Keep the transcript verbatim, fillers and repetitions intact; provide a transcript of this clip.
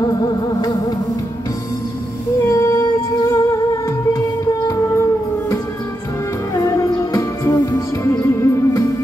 也曾经。